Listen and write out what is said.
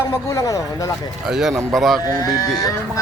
Ang magulang ano, ang lalaki. Ayan, ang barakong bibi.